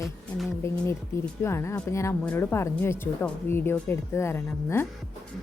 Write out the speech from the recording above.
എന്നെ ഇവിടെ ഇങ്ങനെ ഇരുത്തിയിരിക്കുവാണ്. അപ്പോൾ ഞാൻ അമ്മുവിനോട് പറഞ്ഞു വെച്ചു കേട്ടോ, വീഡിയോ ഒക്കെ എടുത്ത് തരണമെന്ന്.